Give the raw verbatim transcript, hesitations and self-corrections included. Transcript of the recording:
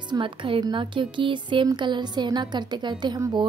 मत खरीदना, क्योंकि सेम कलर से है ना करते करते हम बोर।